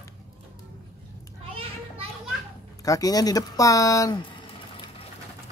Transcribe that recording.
Kakinya di depan.